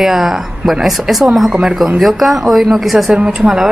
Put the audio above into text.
Bueno, eso vamos a comer con gyoka. Hoy no quise hacer mucho malabar.